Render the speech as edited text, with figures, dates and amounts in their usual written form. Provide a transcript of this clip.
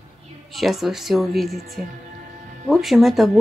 Сейчас вы все увидите. В общем, это